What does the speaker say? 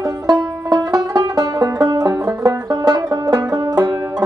(no speech)